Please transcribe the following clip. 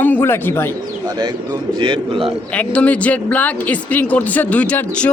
গুলা কি ভাই? আর একদম জেড ব্ল্যাক। একদমই jet black, spring করতেছে দুইটার।